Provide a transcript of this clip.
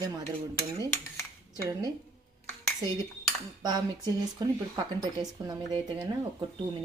మాదిరిగా ఉంటుంది చూడండి. సో ఇది బాగా మిక్స్ చేసుకొని ఇప్పుడు పక్కన పెట్టేసుకుందాం. ఇదైతే కన్నా ఒక 2 మినిట్స్.